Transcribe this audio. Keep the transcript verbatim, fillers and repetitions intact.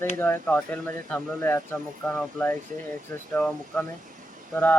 इथं एका हॉटेलमध्ये थांबलेलो आहे. आजचा मुक्काम आपला एकशे एकसष्टावा मुक्काम आहे. तर.